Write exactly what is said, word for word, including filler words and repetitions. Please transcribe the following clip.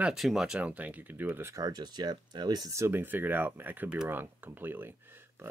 Not too much, I don't think you could do with this card just yet. At least it's still being figured out. I could be wrong completely. But